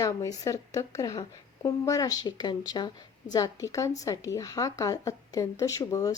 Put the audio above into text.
त्यामुळे सतर्क रहा. कुंभ राशिकांच्या जातकांसाठी हा काळ अत्यंत शुभ.